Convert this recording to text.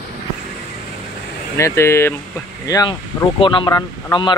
Ini tim yang ruko nomor